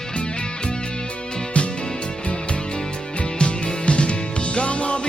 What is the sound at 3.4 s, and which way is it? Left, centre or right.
Music, left.